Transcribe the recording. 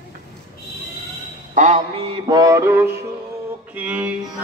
আমি বড় সুখী।